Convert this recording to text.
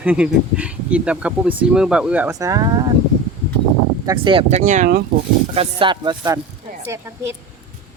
กินตำข้าวปุ้นสีมือบ่าวเอื้อว่าซั่น จักแซ่บจักหยัง ผู้พากันซัดว่าซั่น ทั้งแซ่บทั้งเผ็ด